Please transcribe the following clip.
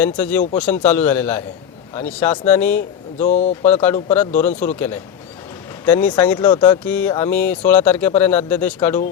यांचं जे उपोषण चालू झालेलं आहे आणि शासनाने जो पळ काढून परत धोरण सुरू केलं आहे, त्यांनी सांगितलं होतं की आम्ही 16 तारखेपर्यंत अध्यादेश काढू.